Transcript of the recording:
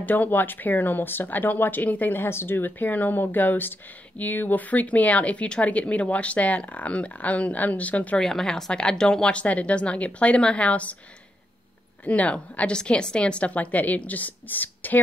Don't watch paranormal stuff. I don't watch anything that has to do with paranormal, ghost. You will freak me out if you try to get me to watch that. I'm just going to throw you out of my house. Like, I don't watch that. It does not get played in my house. No, I just can't stand stuff like that. It just